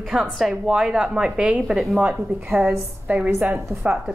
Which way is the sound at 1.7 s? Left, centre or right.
Centre.